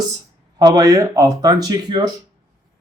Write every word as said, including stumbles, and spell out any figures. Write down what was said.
Havayı alttan çekiyor.